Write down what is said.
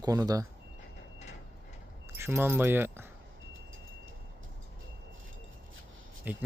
Konuda. Şu mambayı.